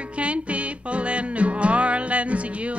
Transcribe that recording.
Cane people in New Orleans,